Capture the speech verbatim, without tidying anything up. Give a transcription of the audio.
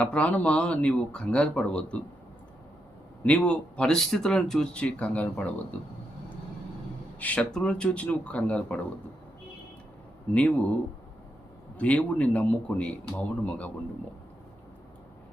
నా ప్రాణమా, నీవు కంగారు పడవద్దు. నీవు పరిస్థితులను చూచి కంగారు పడవద్దు. శత్రువులను చూచి నువ్వు కంగారు పడవద్దు. నీవు దేవుణ్ణి నమ్ముకుని మౌనముగా ఉండుము.